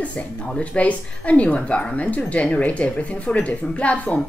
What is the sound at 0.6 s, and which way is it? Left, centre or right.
Speech, left.